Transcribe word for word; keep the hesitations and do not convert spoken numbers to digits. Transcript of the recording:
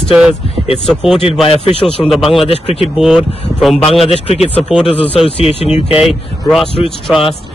It's supported by officials from the Bangladesh Cricket Board, from Bangladesh Cricket Supporters Association U K, Grassroots Trust.